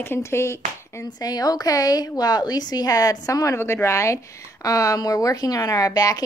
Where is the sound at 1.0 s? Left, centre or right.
Left.